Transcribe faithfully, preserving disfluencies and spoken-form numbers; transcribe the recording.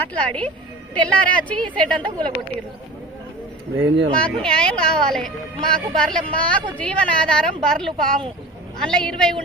మాట్లాడి తెల్లారి వచ్చి ఈ షెడ్ అంతా కూలగొట్టిర్రు. ఏం చేయాలి? మాకు న్యాయం కావాలి. మాకు బర్రె, మాకు జీవనాధారం బర్రెలు, పాము. అందులో ఇరవై.